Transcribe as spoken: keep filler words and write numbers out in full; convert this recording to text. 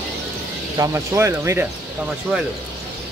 Camachuelo, mira, Camachuelo.